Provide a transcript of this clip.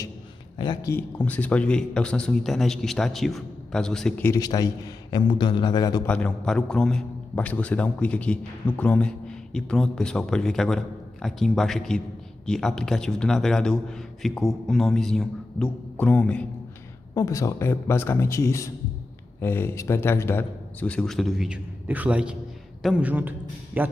Aí aqui, como vocês podem ver, é o Samsung Internet que está ativo. Caso você queira estar aí mudando o navegador padrão para o Chrome, basta você dar um clique aqui no Chrome e pronto, pessoal. Pode ver que agora aqui embaixo aqui de aplicativo do navegador ficou o nomezinho do Chrome. Bom, pessoal, é basicamente isso. Espero ter ajudado. Se você gostou do vídeo, deixa o like. Tamo junto e até.